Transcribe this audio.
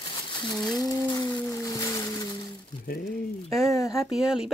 Ooh. Hey. Happy early.